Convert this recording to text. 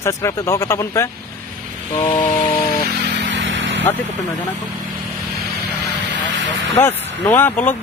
ᱥᱟᱵᱥᱠᱨᱟᱭᱤᱵ ᱠᱟᱛᱮ ᱫᱚᱦᱚ ᱠᱟᱛᱟ ᱵᱚᱱ ᱯᱮ᱾ ᱛᱚ ᱟᱨ ᱪᱮᱫ ᱠᱚᱯᱮ ᱢᱮᱱᱟ ᱡᱟᱦᱟᱱᱟᱜ ᱠᱚ? ᱵᱟᱥ, ᱱᱚᱣᱟ ᱵᱞᱚᱜ᱾